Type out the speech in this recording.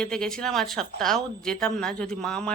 গেছিলাম, আর সপ্তাহ যেতাম না যদি মা আমার।